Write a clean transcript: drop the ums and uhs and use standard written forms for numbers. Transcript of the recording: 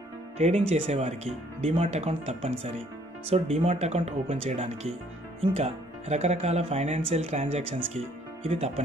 Trading చేసేవారికి demat account తప్పనిసరి. So demat account open చేయడానికి ఇంకా రకరకాల ఫైనాన్షియల్ ట్రాన్సాక్షన్స్కి ఇది తప్పనిసరి.